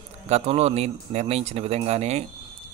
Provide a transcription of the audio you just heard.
గతంలో నిర్ణయించిన విధంగానే.